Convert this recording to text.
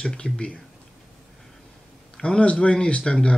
к тебе. А у нас двойные стандарты.